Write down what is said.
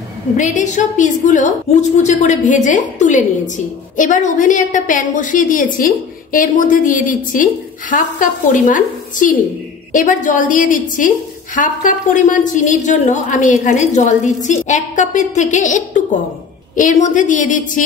ব্রেডের সব পিসগুলো মুচমুচে করে ভেজে তুলে নিয়েছি। এবার ওভেনে একটা প্যান বসিয়ে দিয়েছি। এর মধ্যে দিয়ে দিচ্ছি হাফ কাপ পরিমাণ চিনি। এবার জল দিয়ে দিচ্ছি। হাফ কাপ পরিমাণ চিনির জন্য আমি এখানে জল দিচ্ছি 1 কাপের থেকে একটু কম। এর মধ্যে দিয়ে দিচ্ছি।